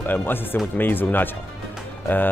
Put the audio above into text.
مؤسسة متميزة وناجحة.